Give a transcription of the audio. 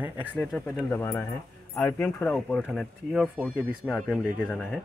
Accelerator pedal दबाना है, RPM थोड़ा ऊपर उठाना है, 3 और 4 के बीच में RPM लेके जाना है।